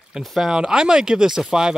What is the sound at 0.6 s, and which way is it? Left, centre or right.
Speech, centre.